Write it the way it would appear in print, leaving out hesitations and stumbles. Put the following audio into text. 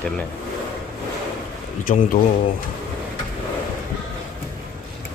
때문에 이 정도.